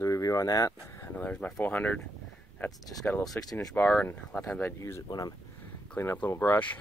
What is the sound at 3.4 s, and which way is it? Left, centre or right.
Speech, left.